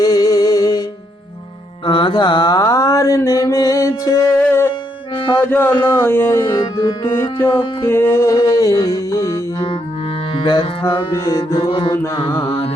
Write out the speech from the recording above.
আধার নেমেছে সজল এই দুটি চোখে, ব্যথা বেদনার।